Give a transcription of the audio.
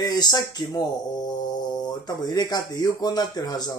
さっきもう多分入れ替わって有効になってるはずな。